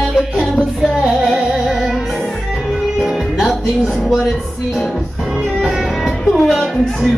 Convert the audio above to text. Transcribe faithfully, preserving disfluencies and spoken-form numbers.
Never can possess. Nothing's what it seems. Welcome to.